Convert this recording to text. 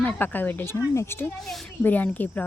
అది పక్కకు పెట్టేసినాం. నెక్స్ట్ బిర్యానీకి.